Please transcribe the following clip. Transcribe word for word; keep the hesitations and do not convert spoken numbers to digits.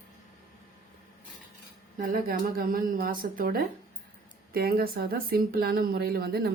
நல்லா கம கமன் வாசத்தோட தேங்காய் சாதம் சிம்பிளான முறையில் வந்து நம்ம.